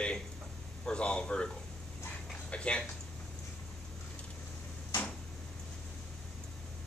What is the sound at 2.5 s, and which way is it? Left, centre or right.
Speech, centre.